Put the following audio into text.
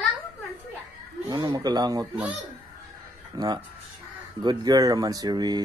Ano makalangot man? Nga good girl man si.